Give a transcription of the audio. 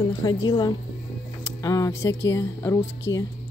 Находила всякие русские.